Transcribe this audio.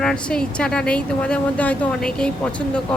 আর সেই ইচ্ছাটা নেই। তোমাদের মধ্যে হয়তো অনেকেই পছন্দ করো।